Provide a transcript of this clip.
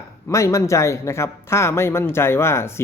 ไม่มั่นใจนะครับ ถ้าไม่มั่นใจว่า